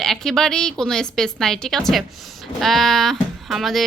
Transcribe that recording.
একেবারেই কোনো স্পেস নাই, ঠিক আছে। আমাদের।